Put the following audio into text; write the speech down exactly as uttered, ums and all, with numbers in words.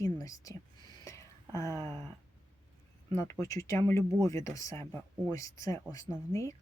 Цінності, над почуттям любові до себе. Ось це основний.